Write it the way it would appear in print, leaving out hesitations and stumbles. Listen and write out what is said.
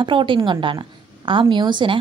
Protein കൊണ്ടാണ്. ആ മ്യൂസിനെ